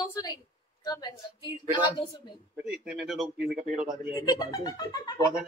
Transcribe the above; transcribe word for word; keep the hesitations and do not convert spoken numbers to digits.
दो सौ नहीं, कम है थोड़ा, तीस, हाँ दो सौ में। बेटा इतने में तो लोग पिज्जे का पेड़ उठा के ले आएंगे बाहर से। पौधा।